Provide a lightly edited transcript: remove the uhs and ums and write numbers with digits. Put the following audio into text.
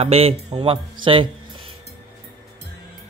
B, vân vân, C.